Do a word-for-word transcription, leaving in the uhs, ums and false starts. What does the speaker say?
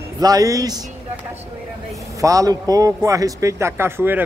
Laís, fala um pouco a respeito da Cachoeira.